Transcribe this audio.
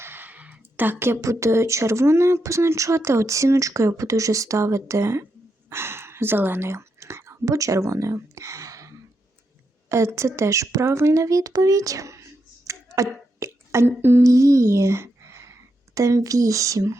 Так, я буду червоною позначати, оціночку я буду вже ставити зеленою або червоною. Це теж правильна відповідь. А ні, там 8.